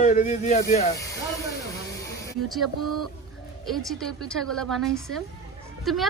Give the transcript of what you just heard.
Beauty আপু এই চিতই পিঠাগুলো বানাইছে। তুমি।